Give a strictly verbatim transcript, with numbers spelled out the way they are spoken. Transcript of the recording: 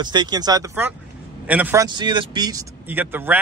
Let's take you inside the front. In the front seat of this beast, you get the